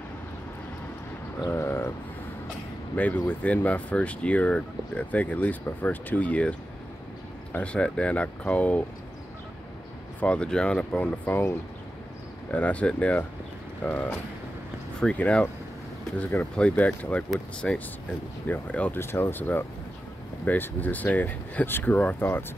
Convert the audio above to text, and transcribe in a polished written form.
Maybe within my first year, I think at least my first 2 years, I sat there and I called Father John up on the phone, and I sat there freaking out. This is going to play back to like what the saints and elders tell us about, basically just saying screw our thoughts.